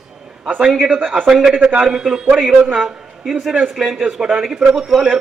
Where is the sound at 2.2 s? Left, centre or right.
Right.